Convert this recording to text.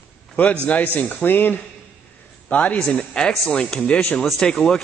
Hood's nice and clean. Body's in excellent condition. Let's take a look.